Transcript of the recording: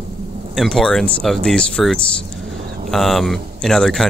Importance of these fruits in other countries.